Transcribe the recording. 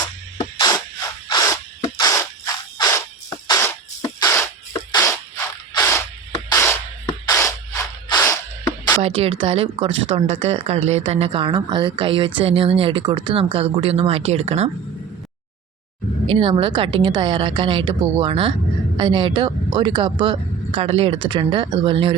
പാറ്റിയെടുത്താൽ കുറച്ച് തൊണ്ടൊക്കെ കടലയിൽ തന്നെ കാണും. അത് കൈവച്ച് തന്നെ ഒന്ന് ഞെരടി കൊടുത്ത് നമുക്കതും കൂടി ഒന്ന് മാറ്റിയെടുക്കണം. ഇനി നമ്മൾ കട്ടിങ് തയ്യാറാക്കാനായിട്ട് പോവുകയാണ്. അതിനായിട്ട് ഒരു കപ്പ് കടല എടുത്തിട്ടുണ്ട്. അതുപോലെ തന്നെ ഒരു